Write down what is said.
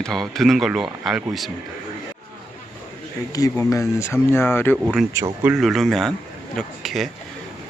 더 드는 걸로 알고 있습니다. 여기 보면 3열의 오른쪽을 누르면 이렇게.